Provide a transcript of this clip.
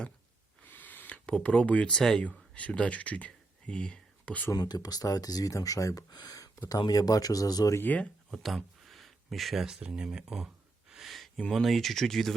Попробую цею сюди чуть-чуть її посунути, поставити звітам шайбу. Бо там я бачу, зазор є, отам, між шестернями. О. І можна її чуть-чуть.